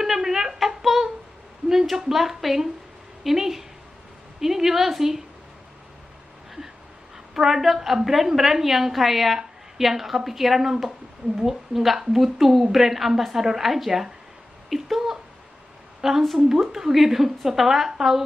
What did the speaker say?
Bener-bener Apple nunjuk Blackpink. Ini gila sih. Produk brand-brand yang kayak yang gak kepikiran untuk nggak butuh brand ambassador aja itu langsung butuh gitu setelah tahu.